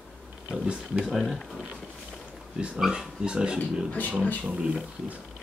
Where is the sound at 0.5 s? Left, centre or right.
Right.